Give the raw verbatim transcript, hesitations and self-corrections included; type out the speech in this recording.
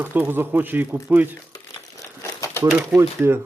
Хто захоче її купити, переходьте.